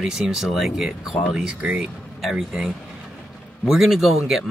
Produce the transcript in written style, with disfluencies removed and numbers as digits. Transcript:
Seems to like it. Quality's great. Everything. We're gonna go and get